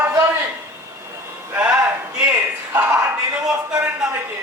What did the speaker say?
Forgery. হ্যাঁ, case. আর নীলবস্তারের নামে case.